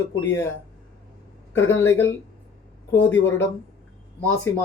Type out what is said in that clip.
கூடிய கிரகநிலைகள் குரோதி வருடம் மாசி.